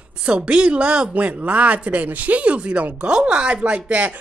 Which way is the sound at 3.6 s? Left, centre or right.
Right.